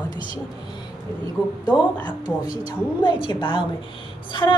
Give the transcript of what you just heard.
나오듯이 이 곡도 악보 없이 정말 제 마음을 사랑.